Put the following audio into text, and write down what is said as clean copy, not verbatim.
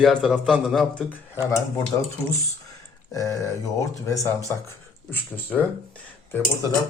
Diğer taraftan da ne yaptık? Hemen burada tuz, yoğurt ve sarımsak üçlüsü. Ve burada da